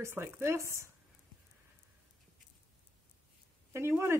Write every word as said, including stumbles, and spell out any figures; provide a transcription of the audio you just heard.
Like this. And you want to